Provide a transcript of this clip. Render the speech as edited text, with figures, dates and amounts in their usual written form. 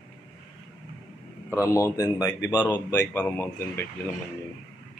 Parang mountain bike, di ba road bike, parang mountain bike din naman yun.